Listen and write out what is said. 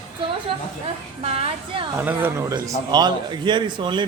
怎么说？麻酱。 Another noodles. All here is only.